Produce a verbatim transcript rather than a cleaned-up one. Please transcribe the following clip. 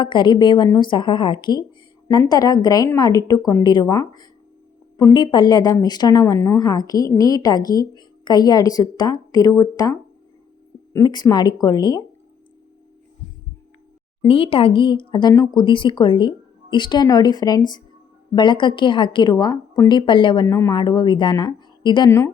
ಕರಿಬೇವನ್ನು ಸಹ ಹಾಕಿ, ನಂತರ ಗ್ರೈಂಡ್ ಮಾಡಿಟ್ಟುಕೊಂಡಿರುವ ಪುಂಡಿ ಪಲ್ಯದ ಮಿಶ್ರಣವನ್ನು ಹಾಕಿ ನೀಟಾಗಿ ಕೈಯಾಡಿಸುತ್ತಾ ತಿರುವುತ್ತಾ ಮಿಕ್ಸ್ ಮಾಡಿಕೊಳ್ಳಿ. ನೀಟಾಗಿ ಅದನ್ನು ಕುದಿಸಿಕೊಳ್ಳಿ. ಇಷ್ಟೇ ನೋಡಿ ಫ್ರೆಂಡ್ಸ್, ಬಳಕಕ್ಕೆ ಹಾಕಿರುವ ಪುಂಡಿ ಪಲ್ಯವನ್ನು ಮಾಡುವ ವಿಧಾನ. ಇದನ್ನು.